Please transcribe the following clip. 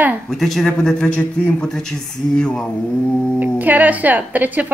Uite ce repede trece timpul, trece ziua. Chiar așa, trece.